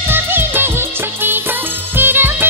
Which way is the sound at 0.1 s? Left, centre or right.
Right.